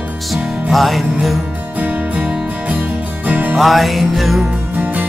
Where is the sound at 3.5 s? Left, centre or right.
Centre.